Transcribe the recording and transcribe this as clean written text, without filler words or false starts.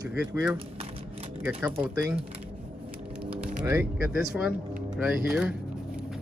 To Goodwill, get a couple things. Right, get this one right here.